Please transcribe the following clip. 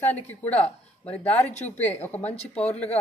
దేశానికి కూడా మరి దారి చూపే ఒక మంచి పౌరులుగా.